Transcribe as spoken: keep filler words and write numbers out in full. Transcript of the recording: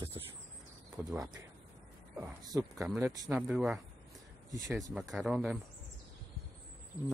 Coś podłapię. O, zupka mleczna była dzisiaj z makaronem. No.